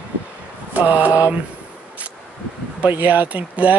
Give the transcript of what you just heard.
But yeah, I think that